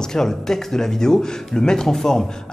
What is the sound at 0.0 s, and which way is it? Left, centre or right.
A man's voice, centre.